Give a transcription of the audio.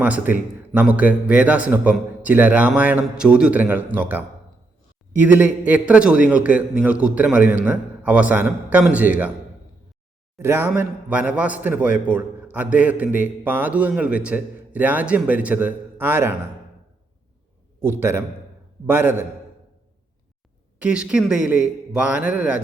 മാസത്തിൽ നമുക്ക് വേദാസിനൊപ്പം ചില രാമായണം ചോദ്യോത്തരങ്ങൾ നോക്കാം. ഇതിലെ എത്ര ചോദ്യങ്ങൾക്ക് നിങ്ങൾക്ക് ഉത്തരമറിയുമെന്ന് അവസാനം കമൻറ്റ് ചെയ്യുക. രാമൻ വനവാസത്തിന് പോയപ്പോൾ അദ്ദേഹത്തിന്റെ പാദുകങ്ങൾ വെച്ച് രാജ്യം ഭരിച്ചത് ആരാണ്? ഉത്തരം ഭരതൻ. കിഷ്കിന്ധയിലെ വാനരരാജ.